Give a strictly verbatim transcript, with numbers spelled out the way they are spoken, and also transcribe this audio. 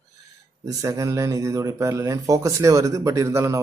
இது second line, இது இதோடைய பேரலல் லைன். ஃபோக்கஸ்லேயே வருது, பட் இருந்தாலும் நான்.